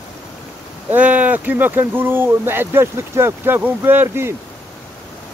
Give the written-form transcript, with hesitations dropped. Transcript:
كما كنقولوا ما عندهاش الكتاف، كتافهم باردين.